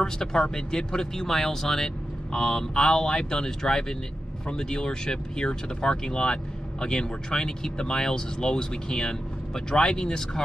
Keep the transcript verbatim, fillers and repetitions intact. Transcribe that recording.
Service department did put a few miles on it. Um, all I've done is driving from the dealership here to the parking lot. Again, we're trying to keep the miles as low as we can, but driving this car